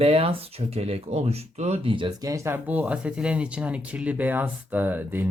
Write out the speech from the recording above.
Beyaz çökelek oluştu diyeceğiz. Gençler, bu asetilen için hani kirli beyaz da.